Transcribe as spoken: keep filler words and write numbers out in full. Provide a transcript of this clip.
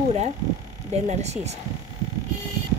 De Narcisa.